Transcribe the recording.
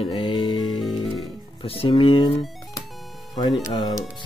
A Passimian, fighting,